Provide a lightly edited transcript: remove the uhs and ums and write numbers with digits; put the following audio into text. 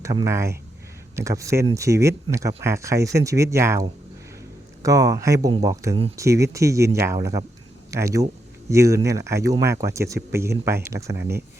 ทำนาย นะครับเส้นชีวิตนะครับหากใครเส้นชีวิตยาว ก็ให้บ่งบอกถึงชีวิตที่ยืนยาวแล้วครับ อายุยืนเนี่ยแหละอายุมากกว่า 70 ปีขึ้นไปลักษณะนี้